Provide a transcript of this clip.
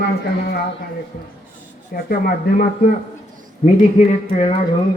करणारा हा कार्यक्रम, त्याच्या माध्यमातून मी देखील एक प्रेरणा घेऊन.